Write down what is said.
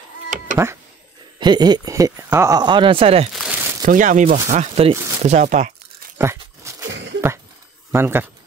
ມາ ເຮ ເຮ ເຮ ເອົານັ້ນໃສ່ເດ້ ຖົງຢາງມີບໍ່? ອ່ະ ໂຕນີ້ໄປໃສ່ເອົາປາ ໄປ ໄປ ມານຳກັນ.